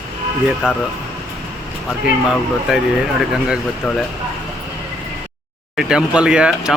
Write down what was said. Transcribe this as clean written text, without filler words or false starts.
ಇದೇ car parking ಮಾಡ್ಬಿಟ್ಟು ಬರ್ತಾ ಇದೀವಿ. ನೋಡಿ, ಗಂಗಾಗೆ ಬರ್ತಾವಳೆ ಟೆಂಪಲ್ಗೆ.